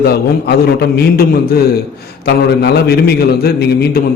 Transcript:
அது மட்டும் மீண்டும் வந்து தன்னுடைய நல விரும்பிகள் வந்து நீங்கள் மீண்டும் வந்து.